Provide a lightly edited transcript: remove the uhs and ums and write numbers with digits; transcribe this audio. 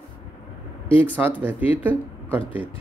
एक साथ व्यतीत करते थे।